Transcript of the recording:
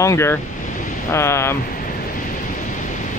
Longer.